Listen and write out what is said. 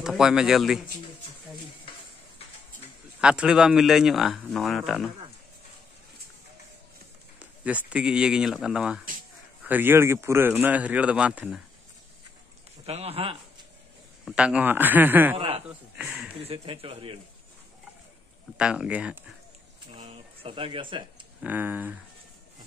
ᱛᱷᱚᱯᱚᱭ ᱢᱮ ᱡᱚᱞᱫᱤ। ᱟᱨ ᱛᱷᱚᱲᱤ ᱵᱟᱢ ᱢᱤᱞᱟᱹᱣ ᱧᱚᱜᱼᱟ ᱱᱚᱜᱼᱚᱭ ᱱᱚᱴᱟᱜ ᱱᱚ। ᱡᱟᱹᱥᱛᱤ ᱜᱮ ᱤᱭᱟᱹ ᱜᱮ ᱧᱮᱞᱚᱜ ᱠᱟᱱ ᱛᱟᱢᱟ, ᱦᱟᱹᱨᱭᱟᱹᱲ ᱜᱮ ᱯᱩᱨᱟᱹ, ᱩᱱᱟᱹᱜ ᱦᱟᱹᱨᱭᱟᱹᱲ ᱫᱚ ᱵᱟᱝ ᱛᱟᱦᱮᱱᱟ᱾ ᱚᱴᱟᱝᱚᱜ ᱦᱟᱸᱜ᱾ ᱚᱴᱟᱝᱚᱜ ᱦᱟᱸᱜ᱾ ᱚᱴᱟᱝᱚᱜ ᱜᱮ ᱦᱟᱸᱜ᱾ ᱥᱟᱫᱟ ᱜᱮᱭᱟ ᱥᱮ? ᱦᱮᱸ।